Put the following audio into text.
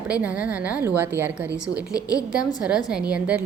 આપણે નાના નાના લુવા તૈયાર કરીશું, એટલે એકદમ સરસ એની અંદર.